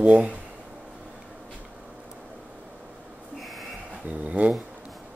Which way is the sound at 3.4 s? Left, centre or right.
Centre.